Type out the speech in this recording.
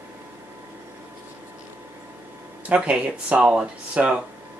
Okay, it's solid. So